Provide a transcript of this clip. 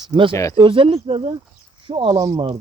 Mesela Evet. özellikle de şu alanlarda.